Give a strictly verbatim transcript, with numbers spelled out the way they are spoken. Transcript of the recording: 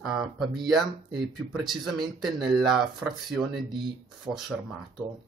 A Pavia e più precisamente nella frazione di Fosso Armato.